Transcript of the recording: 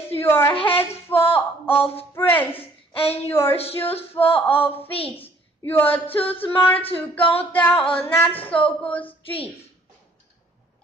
Your head's full of brains and your shoes full of feet, you're too smart to go down a not-so-good street.